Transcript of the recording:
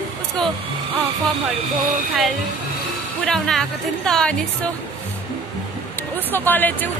उसको फर्महरूको फाइल पुऱ्याउन आएको थियो नि त। अनि सो उसको कलेज चाहिँ।